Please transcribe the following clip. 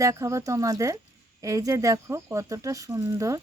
দেখাবো তোমাদের। এই যে দেখো কতটা সুন্দর।